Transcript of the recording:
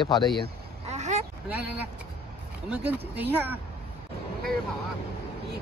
谁跑得赢？啊哈！来来来，我们跟等一下啊，我们开始跑啊！一。